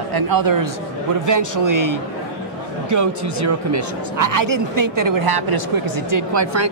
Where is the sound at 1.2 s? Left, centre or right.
Right.